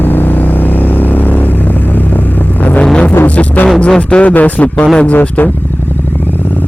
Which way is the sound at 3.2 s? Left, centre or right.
Left.